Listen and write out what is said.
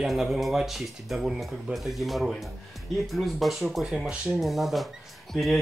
Вымывать, чистить, довольно как бы это геморройно. И плюс в большой кофемашине надо периодически.